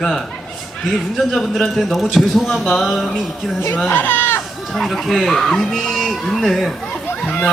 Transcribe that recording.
되게 운전자분들한테는 너무 죄송한 마음이 있긴 하지만 참 이렇게 의미 있는 강남.